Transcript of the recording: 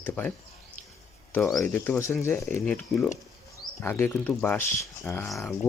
পায়। তো এই দেখতে পাচ্ছেন যে এই নেটগুলো আগে কিন্তু বাঁশ।